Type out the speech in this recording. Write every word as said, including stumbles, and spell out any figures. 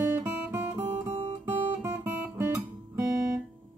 (no speech)